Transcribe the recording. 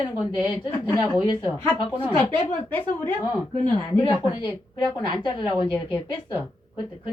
되는 건데 좀 되냐고 이랬어. 밥 갖고는 숟갈 뺏어버려? 어. 그건 아니다. 그래갖고는 안 자르려고 이제 이렇게 뺐어.